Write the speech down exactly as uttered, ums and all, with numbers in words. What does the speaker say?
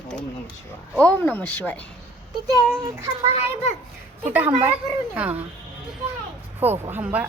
ओम नमः शिवाय. ओम नम शिवाय. तिथे एक हंबा आहे बघ. कुठं हंबा? हां, हो हो, हंबा.